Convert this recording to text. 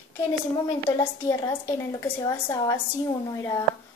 Que en ese momento las tierras eran lo que se basaba si uno era